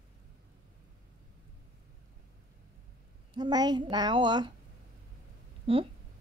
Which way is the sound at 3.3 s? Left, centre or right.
Centre.